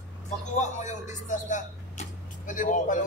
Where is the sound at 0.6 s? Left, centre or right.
Left.